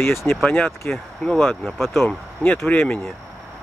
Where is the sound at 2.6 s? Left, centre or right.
Centre.